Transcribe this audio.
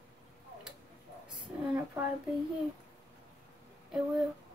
Soon it'll probably be you. It will.